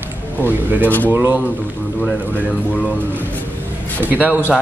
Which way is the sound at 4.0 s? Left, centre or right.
Right.